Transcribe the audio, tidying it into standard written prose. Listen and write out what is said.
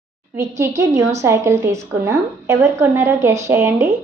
విక్కీకి new cycle తీసుకున్నాం. ఎవరు కొన్నారో guess చేయండి.